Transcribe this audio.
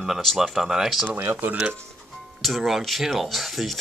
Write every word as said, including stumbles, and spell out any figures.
Minutes left on that. I accidentally uploaded it to the wrong channel. The